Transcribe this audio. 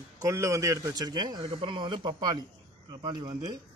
கொள்ளு வந்து எடுத்து வச்சுருக்கேன். அதுக்கப்புறமா வந்து பப்பாளி வந்து.